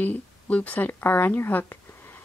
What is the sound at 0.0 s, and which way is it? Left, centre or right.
Speech, left.